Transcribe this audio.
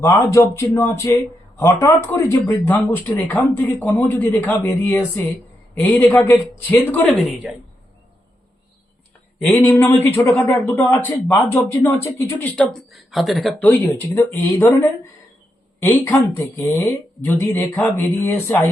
বা জব চিহ্ন আছে, হঠাৎ করে যে বৃদ্ধাঙ্গুষ্ঠের এখান থেকে কোনো যদি রেখা বেরিয়ে এসে এই রেখাকে ছেদ করে বেরিয়ে যায়, এই নিম্নমুখী ছোটখাটো এক দুটো আছে বা জব চিহ্ন আছে, কিছু ডিস্টার্ব হাতের রেখা তৈরি হয়েছে, কিন্তু এই ধরনের এইখান থেকে যদি রেখা বেরিয়ে এসে।